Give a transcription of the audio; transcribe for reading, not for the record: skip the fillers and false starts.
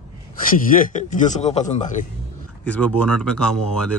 ये सबको पसंद आ गई। इसमें बोनट में काम हुआ हुआ है।